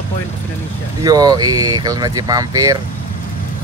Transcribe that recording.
Point of Indonesia. Yo, kalian wajib mampir.